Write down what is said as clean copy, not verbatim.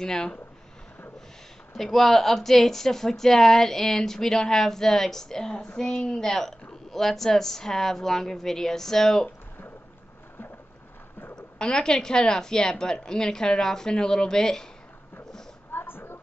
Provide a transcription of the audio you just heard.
You know, take a while to update, stuff like that, and we don't have the thing that lets us have longer videos. So I'm not going to cut it off yet, but I'm going to cut it off in a little bit.